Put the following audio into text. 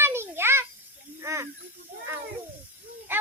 நீங்க?